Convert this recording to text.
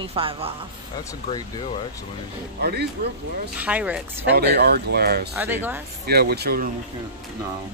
25 off. That's a great deal, actually. Are these real glass? Pyrex. Oh, they are glass. Are they glass? Yeah, with children we can't. No.